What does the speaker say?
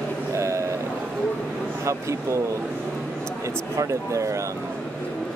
How people, it's part of their.